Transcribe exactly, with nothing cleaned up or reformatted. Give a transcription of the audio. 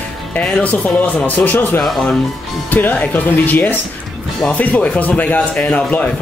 And also follow us on our socials. We are on Twitter at Crossbone V G S, our Facebook at Crossbone Vanguards, and our blog at